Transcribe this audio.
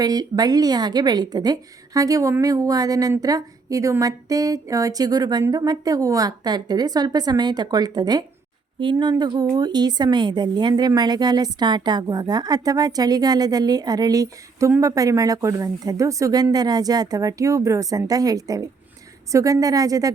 ಬಳ್ಳಿಯ ಹಾಗೆ ಬೆಳೀತದೆ. ಹಾಗೆ ಒಮ್ಮೆ ಹೂವಾದ ನಂತರ ಇದು ಮತ್ತೆ ಚಿಗುರು ಬಂದು ಮತ್ತೆ ಹೂವು ಆಗ್ತಾ ಇರ್ತದೆ, ಸ್ವಲ್ಪ ಸಮಯ ತಗೊಳ್ತದೆ. ಇನ್ನೊಂದು ಹೂವು ಈ ಸಮಯದಲ್ಲಿ ಅಂದರೆ ಮಳೆಗಾಲ ಸ್ಟಾರ್ಟ್ ಆಗುವಾಗ ಅಥವಾ ಚಳಿಗಾಲದಲ್ಲಿ ಅರಳಿ ತುಂಬ ಪರಿಮಳ ಕೊಡುವಂಥದ್ದು ಸುಗಂಧರಾಜ ಅಥವಾ ಟ್ಯೂಬ್ ರೋಸ್ ಅಂತ ಹೇಳ್ತೇವೆ. ಸುಗಂಧರಾಜದ.